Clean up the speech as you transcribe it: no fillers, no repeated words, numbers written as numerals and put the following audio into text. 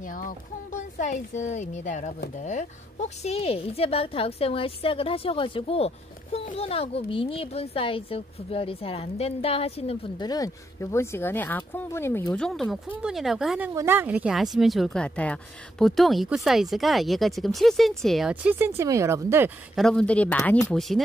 콩분 사이즈입니다, 여러분들. 혹시 이제 막 다육생활 시작을 하셔가지고 콩분하고 미니분 사이즈 구별이 잘 안된다 하시는 분들은 요번 시간에 아, 콩분이면 요 정도면 콩분이라고 하는구나 이렇게 아시면 좋을 것 같아요. 보통 입구 사이즈가 얘가 지금 7cm예요. 7cm면 여러분들이 많이 보시는